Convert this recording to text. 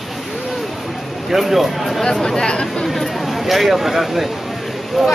કેમ છો? બસ મજા. ક્યાં ગયા પ્રકાશભાઈ?